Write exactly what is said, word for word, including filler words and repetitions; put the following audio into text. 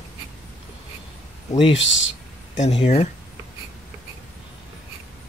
leaves in here.